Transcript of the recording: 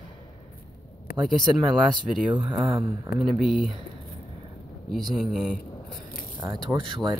Like I said in my last video, I'm going to be using a torch lighter.